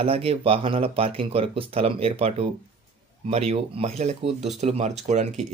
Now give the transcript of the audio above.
అలాగే వాహనాల పార్కింగ్ కొరకు స్థలం ఏర్పాటు మరియు మహిళలకు దుస్తులు మార్చుకోవడానికి.